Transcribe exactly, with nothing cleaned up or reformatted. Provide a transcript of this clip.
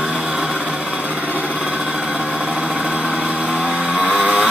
(no speech)